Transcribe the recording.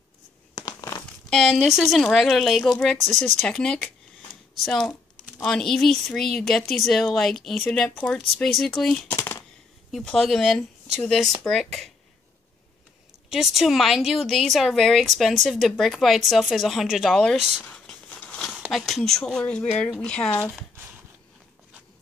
And this isn't regular Lego bricks, this is Technic. So on EV3 you get these little like Ethernet ports basically. You plug them in to this brick. Just to mind you, these are very expensive. The brick by itself is $100. My controller is weird. We have